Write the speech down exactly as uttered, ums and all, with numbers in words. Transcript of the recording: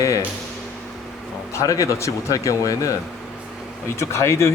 어, 바르게 넣지 못할 경우에는 이쪽 가이드.